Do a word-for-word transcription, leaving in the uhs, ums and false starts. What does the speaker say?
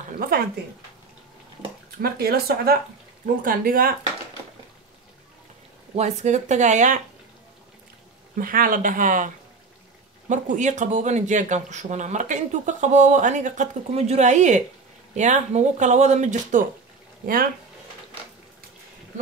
Ma fahanteen? Marka ila socda, dhulkan dhigaa, waan iskaga tagayaa. Maxaa la dhahaa, markuu ii qaboobana jeegaan ku shubanaa. Marka intuu ka qaboobo aniga qadka kuma jiraaye, yaa nagu kala wada ma jirto yaa.